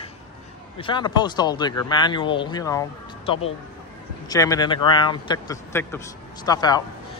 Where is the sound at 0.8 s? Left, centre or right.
Centre.